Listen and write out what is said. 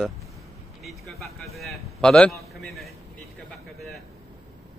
You need to go back over there. Pardon? You can't come in there. You need to go back over there.